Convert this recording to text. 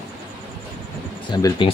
Sambil.